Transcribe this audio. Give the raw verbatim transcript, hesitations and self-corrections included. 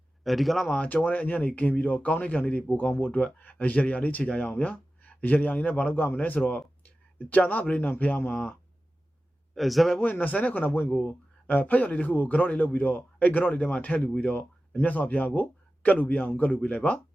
အဲဒီကာလမှာကြုံရတဲ့အညံ့တွေကင်းပြီးတော့ကောင်းတဲ့ကံလေးတွေပိုကောင်းဖို့အတွက်ယတြာလေးခြေကြရအောင်ဗျာ။ယတြာအနေနဲ့ဘာလုပ်ကြမလဲဆိုတော့ကြာသပတေးနံဖျားမှာစပယ်ပွင့်နှစ်ဆယ့်ခုနစ်ပွင့်ကိုအဲဖက်ရော်လေးတစ်ခုကိုကြော့လေးလုပ်ပြီးတော့အဲ့ကြော့လေးထဲမှာထည့်လှူပြီးတော့အမြတ်စွာဘုရားကိုကပ်လှူပြအောင်ကပ်လှူပေးလိုက်ပါ။